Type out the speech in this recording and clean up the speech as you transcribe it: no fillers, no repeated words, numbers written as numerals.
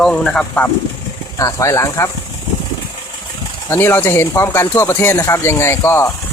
รงนะครับ ปรับ ถอยหลังครับ ตอนนี้เราจะเห็นพร้อมกันทั่วประเทศนะครับ ยังไงก็